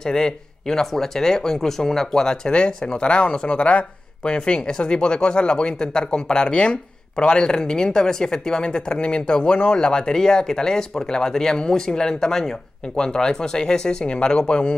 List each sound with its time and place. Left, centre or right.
0.0 s speech: centre